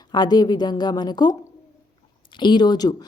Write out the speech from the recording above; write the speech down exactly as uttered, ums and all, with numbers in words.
అదేవిధంగా మనకు ఈరోజు.